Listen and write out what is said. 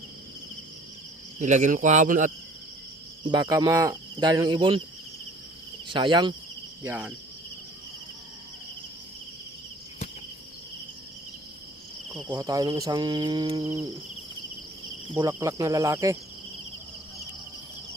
Nilagyan ko habon at baka madali ng ibon. Sayang. Yan. Kukuha tayo ng isang bulaklak na lalaki.